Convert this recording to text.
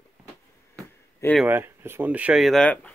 Anyway, just wanted to show you that.